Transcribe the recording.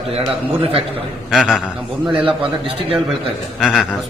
ಎರಡು, ಮೂರನೇ ಫ್ಯಾಕ್ಟ್ರಿ. ಹಾ ಹಾ ಹಾ ನಮ್ಮ ಬೊಮ್ಮನಹಳ್ಳಿ ಎಲ್ಲಪ್ಪ ಅಂದ್ರೆ ಡಿಸ್ಟಿಕ್ ಲೆವೆಲ್ ಬೆಳೀತಾ ಇದೆ. ಹಾ ಹಾ ಹಾ.